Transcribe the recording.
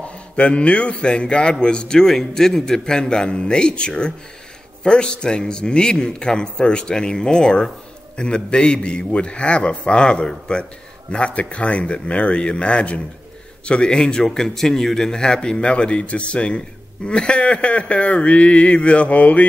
The new thing God was doing didn't depend on nature. First things needn't come first anymore, and the baby would have a father, but not the kind that Mary imagined. So the angel continued in happy melody to sing, Mary, the Holy